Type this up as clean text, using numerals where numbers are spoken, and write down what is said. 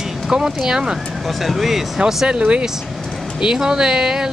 ¿Cómo te llamas? José Luis. José Luis, hijo de